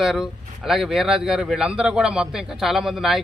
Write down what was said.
గారు, అలాగే వీర్రాజు గారు, వీళ్ళందరూ కూడా మొత్తం ఇంకా చాలామంది నాయకులు.